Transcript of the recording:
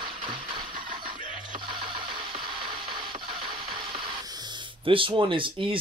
This one is